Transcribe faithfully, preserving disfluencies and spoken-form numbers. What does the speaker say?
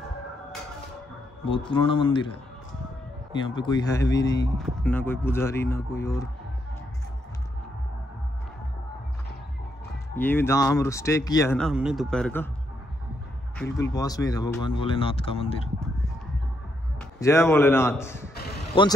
बहुत पुराना मंदिर है। यहाँ पे कोई है भी नहीं, ना कोई पुजारी ना कोई और। ये भी जहाँ हम स्टे किया है ना हमने दोपहर का, बिल्कुल पास में ही था भगवान भोलेनाथ का मंदिर। जय भोलेनाथ। कौन से?